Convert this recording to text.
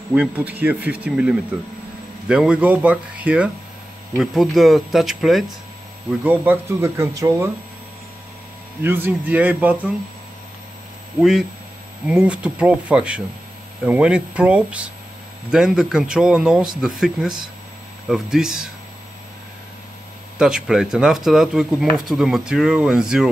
We input here 50 millimeter. Then we go back here, we put the touch plate, we go back to the controller. Using the A button, we move to probe function. And when it probes, then the controller knows the thickness of this touch plate. And after that we could move to the material and zero.